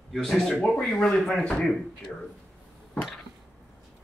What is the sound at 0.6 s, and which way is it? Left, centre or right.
Speech, centre.